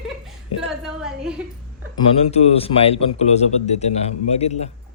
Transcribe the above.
Close up वाली. म्हणून तू smile पण क्लोजअपच देते ना, बघितलं.